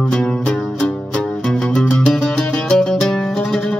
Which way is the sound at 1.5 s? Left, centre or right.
Centre.